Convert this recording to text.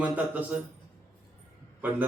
म्हणतात तसं.